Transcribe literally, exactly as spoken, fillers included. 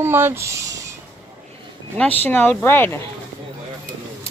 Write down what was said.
Much national bread.